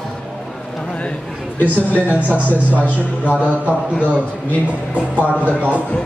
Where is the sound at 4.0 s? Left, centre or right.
Left.